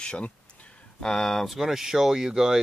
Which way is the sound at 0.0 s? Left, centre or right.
Left.